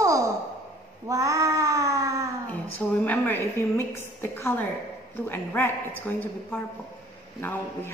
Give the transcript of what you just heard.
Wow. Yeah, so remember, if you mix the color blue and red, it's going to be purple. Now we